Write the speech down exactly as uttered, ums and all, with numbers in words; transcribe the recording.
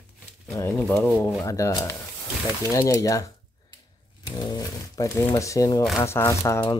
Nah, ini baru ada packingannya ya. Ini packing mesin kok asal-asalan.